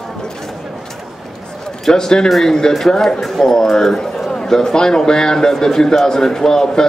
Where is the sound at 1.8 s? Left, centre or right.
Centre.